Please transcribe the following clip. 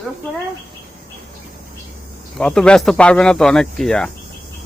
অত ব্যস্ত পারবে না তো অনেক ইয়া।